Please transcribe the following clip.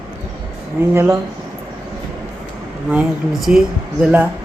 হয়ে গেল মায়ের লুচি বেলা।